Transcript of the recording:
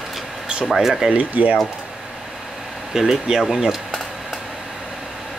Số 7 là cây liết dao, cây liết dao của Nhật.